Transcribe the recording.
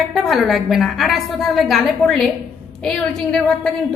একটা ভালো লাগবে না। আর আস্ত থাকলে গালে পড়লে এই ওল চিংড়ির ভর্তা কিন্তু।